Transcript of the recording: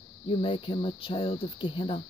You make him a child of Gehenna.